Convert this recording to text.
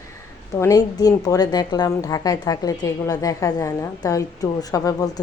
তো অনেক দিন পরে দেখলাম, ঢাকায় থাকলে তো এগুলো দেখা যায় না। তাও একটু সবাই বলতে।